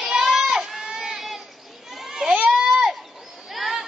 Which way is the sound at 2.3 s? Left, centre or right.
Right.